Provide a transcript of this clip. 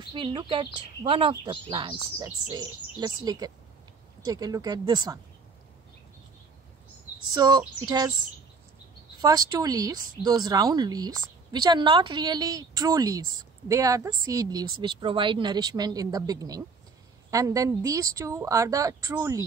If we look at one of the plants, let's take a look at this one. So it has first two leaves, those round leaves, which are not really true leaves. They are the seed leaves which provide nourishment in the beginning. And then these two are the true leaves.